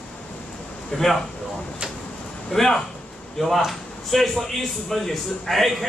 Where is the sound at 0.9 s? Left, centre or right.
Centre.